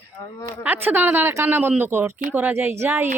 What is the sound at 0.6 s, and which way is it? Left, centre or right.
A woman's voice, right.